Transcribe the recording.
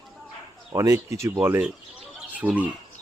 অনেক কিছু বলে শুনি।